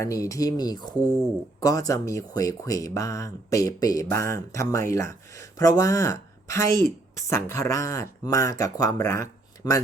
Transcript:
ณีที่มีคู่ก็จะมีเขวเขวบ้าง เป๋เป๋บ้างทำไมล่ะ เพราะว่าไพ่สังฆราชมากับความรักมัน